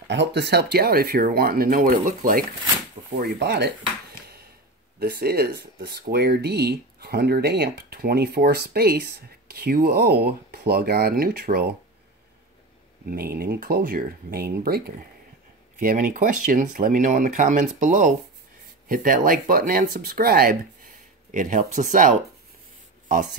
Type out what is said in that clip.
I hope this helped you out if you're wanting to know what it looked like before you bought it. This is the Square D 100 amp 24 space QO plug-on neutral main enclosure, main breaker. If you have any questions, let me know in the comments below. Hit that like button and subscribe. It helps us out. I'll see